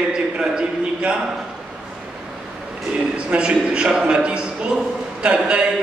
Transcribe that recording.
Противника, значит, шахматистку, тогда.